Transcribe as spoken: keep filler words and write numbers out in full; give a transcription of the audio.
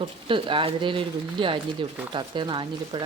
തൊട്ട് ആതിരയിലൊരു വലിയ ആഞ്ഞിലി ഉണ്ട് കേട്ടോ. അത്തേന്ന് ആഞ്ഞിലിപ്പഴം.